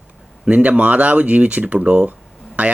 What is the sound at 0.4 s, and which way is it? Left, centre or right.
Speech, right.